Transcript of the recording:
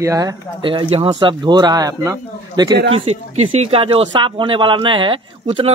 गया है, यहाँ सब धो रहा है अपना, लेकिन किसी किसी का जो साफ होने वाला नहीं है उतना।